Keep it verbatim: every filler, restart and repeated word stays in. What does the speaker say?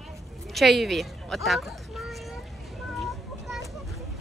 Чайові. Отак от.